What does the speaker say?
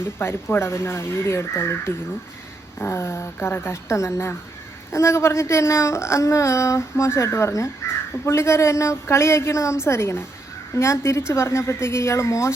പരിപ്പുവട തിന്നണ വീഡിയോ എടുത്തോണ്ട് ഇട്ടിരിക്കുന്നു, കഷ്ടം തന്നെ എന്നൊക്കെ പറഞ്ഞിട്ട് എന്നെ അന്ന് മോശമായിട്ട് പറഞ്ഞ്. പുള്ളിക്കാരൻ എന്നെ കളിയാക്കിയാണ് സംസാരിക്കണേ. ഞാൻ തിരിച്ച് പറഞ്ഞപ്പോഴത്തേക്ക് ഇയാൾ.